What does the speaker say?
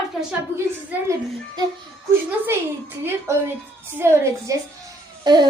Arkadaşlar, bugün sizlerle birlikte kuş nasıl eğitilir size öğreteceğiz.